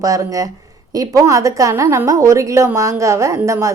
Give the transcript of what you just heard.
பாருங்கள். இப்போ அதுக்கான நம்ம 1 கிலோ மாங்காவை இந்த மாதிரி.